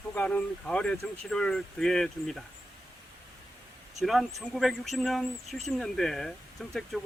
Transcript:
가는 가을의 정취를 더해줍니다. 지난 1960년, 70년대 정책적으로.